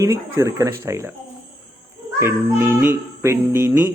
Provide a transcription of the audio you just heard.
ചെറുക്കനെ ഇഷ്ടായില്ല. പെണ്ണിന്.